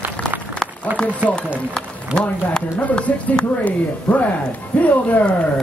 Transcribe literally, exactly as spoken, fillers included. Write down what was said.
A consultant, linebacker number sixty-three, Brad Fielder.